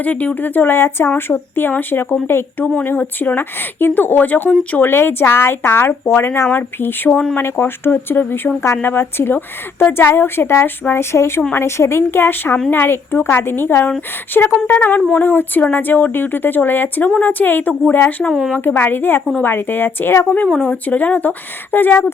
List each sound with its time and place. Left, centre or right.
0.0 s speech: left
4.8 s speech: left
11.1 s speech: left
14.3 s speech: left
20.6 s speech: left